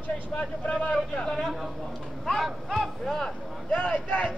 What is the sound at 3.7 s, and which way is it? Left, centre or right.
Speech, left.